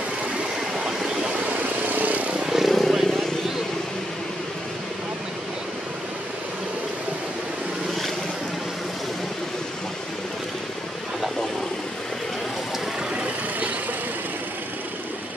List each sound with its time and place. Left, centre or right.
0.8 s a sound: centre
1.4 s vehicle: right
2.4 s vehicle: centre
13.1 s vehicle: right